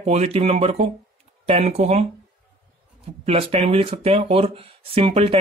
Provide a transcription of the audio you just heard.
Positive number को 10 को हम +10 भी लिख सकते हैं और सिंपल 10।